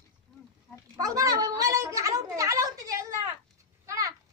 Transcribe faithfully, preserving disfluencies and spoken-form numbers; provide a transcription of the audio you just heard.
বাবু দাঁড়া, ওই মোবাইল আলো উঠতেছে, আলো উঠতেছে, দাঁড়া দাঁড়া।